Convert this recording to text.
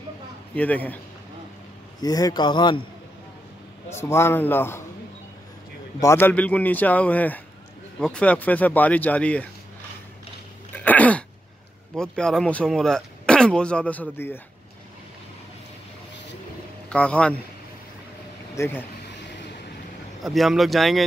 ये देखें, ये है कागान। सुभान अल्लाह, बादल बिल्कुल नीचे आए हुए हैं, वक्फे वक्फे से बारिश जारी है। बहुत प्यारा मौसम हो रहा है, बहुत ज़्यादा सर्दी है। कागान देखें, अभी हम लोग जाएंगे।